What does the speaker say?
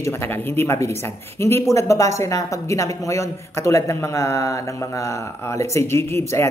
Matagal, hindi mabilisan. Hindi po nagbabase na pag ginamit mo ngayon, katulad ng mga let's say GGives, ayan.